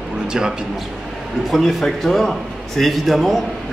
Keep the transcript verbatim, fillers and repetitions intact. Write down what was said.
Pour le dire rapidement. Le premier facteur, c'est évidemment